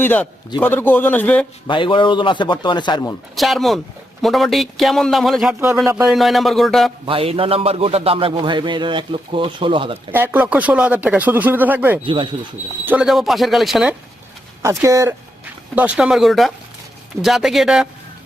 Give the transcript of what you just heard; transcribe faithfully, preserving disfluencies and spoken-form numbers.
দুই দাঁত। জি ভাই। কতটুকু ওজন আসবে? ভাই, গোড়ার ওজন আছে বর্তমানে চার মন। চার মন। মোটামুটি কেমন দাম হলে ছাড়তে পারবেন আপনার এই নয় নাম্বার গরুটা? ভাই, এই নয় নাম্বার গোটার দাম রাখবো ভাই আমি এটার এক লক্ষ ষোলো হাজার টাকা। এক লক্ষ ষোলো হাজার টাকা। সুযোগ সুবিধা থাকবে? জি ভাই, সুযোগ সুবিধা। চলে যাবো পাশের কালেকশনে। আজকের দশ নম্বর গরুটা, যাতে কি এটা?